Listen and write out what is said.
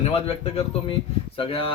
धन्यवाद व्यक्त करतो मी सगळ्या.